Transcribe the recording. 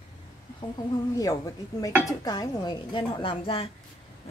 Không hiểu về mấy cái chữ cái của người nghệ nhân họ làm ra.